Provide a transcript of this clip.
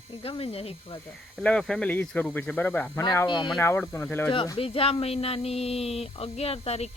એ ગમે ત્યાં શીખવા જાય. એટલે હવે ફેમિલી ઈ જ કરવું પડશે, બરાબર? મને આવડતું નથી એટલે હવે જો બીજા મહિનાની 11 તારીખે.